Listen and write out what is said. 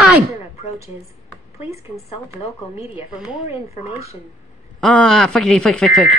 Other approaches. Please consult local media for more information. Ah, fuckity fuck fuck fuck.